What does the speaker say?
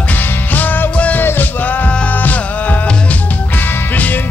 Highway of life. Being